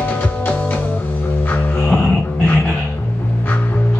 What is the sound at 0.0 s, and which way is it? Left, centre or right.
Music, left.